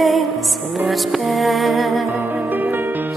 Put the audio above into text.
Not bad.